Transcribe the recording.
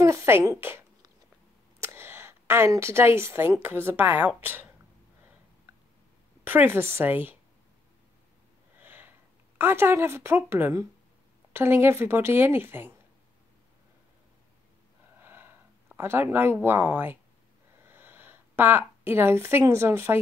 A think, and today's think was about privacy. I don't have a problem telling everybody anything. I don't know why. But, you know, things on